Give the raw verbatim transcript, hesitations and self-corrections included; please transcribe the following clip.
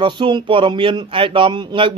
ក្រសួងព័ត៌មានឯកឧត្តមងៅ។